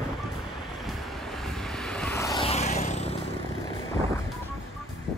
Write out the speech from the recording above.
(no speech)